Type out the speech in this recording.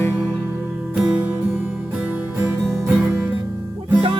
What time?